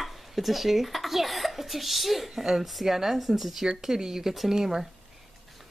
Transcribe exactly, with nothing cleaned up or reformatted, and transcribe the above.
It's a she? Yeah, it's a she. And Sienna, since it's your kitty, you get to name her.